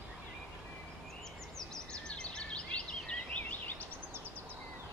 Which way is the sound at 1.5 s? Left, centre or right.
Centre.